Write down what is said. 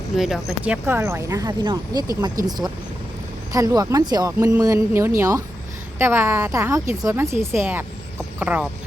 หน่วยดอกกระเจี๊ยบก็อร่อยนะคะพี่น้องยายติ๊กมากินสด ถ้าลวกมันสิออกมึนๆเหนียวๆ แต่ว่าถ้าเฮากินสดมันสิแซ่บกรอบๆ